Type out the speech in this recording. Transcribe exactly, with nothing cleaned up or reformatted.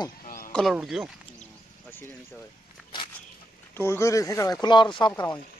हाँ। कलर उड़ गयो। अच्छी रहनी चाहिए। तो कोई देखे कराए खुला और साफ करवाएं।